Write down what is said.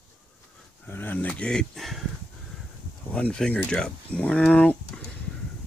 And then the gate, one finger job.